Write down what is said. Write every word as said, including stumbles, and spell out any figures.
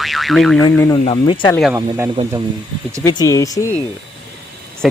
నీకు నేను నేను నమ్మించాలి కదా మమ్మీ, దాన్ని కొంచెం పిచ్చి పిచ్చి చేసి. సెట్.